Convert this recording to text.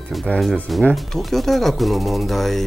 大事ですよね。東京大学の問題。